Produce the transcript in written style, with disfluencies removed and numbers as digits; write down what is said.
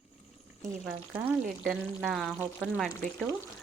ಇವಾಗ ಲಿಡ್ಡನ್ನು ಓಪನ್ ಮಾಡಿಬಿಟ್ಟು.